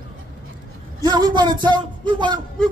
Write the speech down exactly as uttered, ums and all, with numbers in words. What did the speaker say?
Yeah, we want to tell, we want, we.